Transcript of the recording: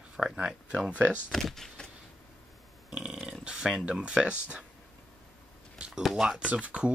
Fright Night Film Fest and Fandomfest. Lots of cool